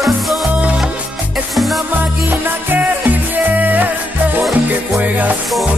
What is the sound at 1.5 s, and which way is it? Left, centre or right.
Music, centre.